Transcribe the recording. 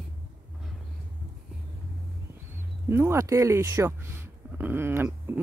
Ну, отели еще.